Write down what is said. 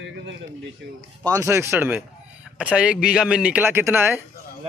561 में। अच्छा, एक बीघा में निकला कितना है?